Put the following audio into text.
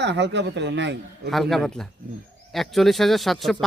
হালকা পাতলা নাই, হালকা পাতলা। 41,700।